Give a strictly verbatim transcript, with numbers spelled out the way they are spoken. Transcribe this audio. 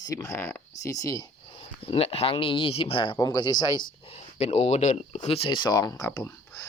สิบห้าซีซี และทางนี้ ยี่สิบห้า ผมก็สิใส่เป็น overdose คือใส่สองครับผม